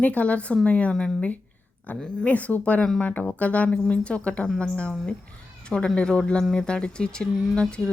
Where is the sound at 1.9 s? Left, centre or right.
Left.